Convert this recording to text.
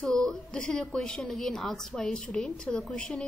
So this is a question again asked by a student. So the question